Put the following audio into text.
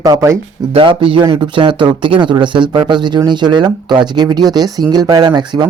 Papai the pigeon YouTube চ্যানেলের তরফ থেকে নতুন একটা sell purpose video নিয়ে চলে এলাম। তো আজকের ভিডিওতে সিঙ্গেল পায়রা ম্যাক্সিমাম।